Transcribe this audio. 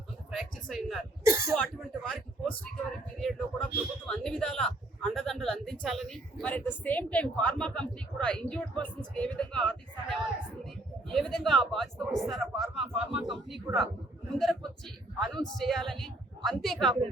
కొంత ఫ్రాక్చర్స్ అయి ఉన్నారు. సో అటువంటి వారికి post recovery period లో కూడా ప్రభుత్వం అన్ని విధాల అండదండలు అందించాలని, మరి at the same time pharma company కూడా ఇంజ్యూర్డ్ పర్సన్స్ ఏ విధంగా ఆర్థిక సహాయం అందిస్తుంది, ఏ విధంగా ఆ బాధ్యత వస్తారో ఫార్మా కంపెనీ కూడా ముందరకు వచ్చి అనౌన్స్ చేయాలని. అంతేకాకుండా.